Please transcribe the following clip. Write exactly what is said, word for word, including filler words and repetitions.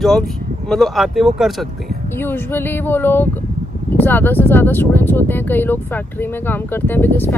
Jobs मतलब आते वो कर सकते हैं? यूजुअली वो लोग ज़्यादा से ज़्यादा स्टूडेंट्स होते हैं, कई लोग फैक्ट्री में काम करते हैं because.